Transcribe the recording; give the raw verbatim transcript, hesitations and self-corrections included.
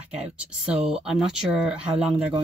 Out. So I'm not sure how long they're going.